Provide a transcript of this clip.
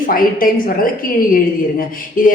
5 times வர்றதை கீழே எழுதிருங்க. இது.